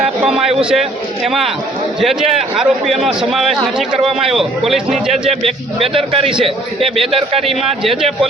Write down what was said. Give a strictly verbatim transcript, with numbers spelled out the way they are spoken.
આપવામાં આવ્યું છે. એમાં જે જે આરોપીઓનો સમાવેશ નથી કરવામાં આવ્યો, પોલીસની જે જે બે- બેદરકારી છે, એ બેદરકારીમાં જે જે પોલીસ.